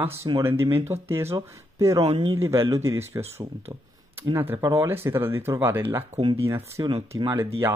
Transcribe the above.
Massimo rendimento atteso per ogni livello di rischio assunto. In altre parole, si tratta di trovare la combinazione ottimale di